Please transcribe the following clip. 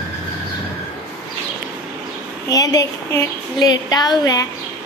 ये देखें लेटा हुआ है।